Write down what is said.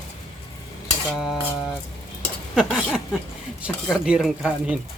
Isang karderong kanin.